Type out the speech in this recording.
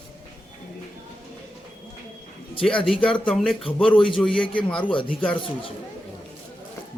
જે અધિકાર તમને ખબર હોવી જોઈએ કે મારું અધિકાર શું છે.